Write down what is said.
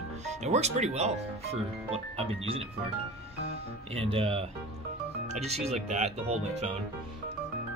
It works pretty well for what I've been using it for. And I just use like that to hold my phone.